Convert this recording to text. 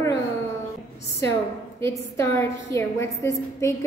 So let's start here. What's this big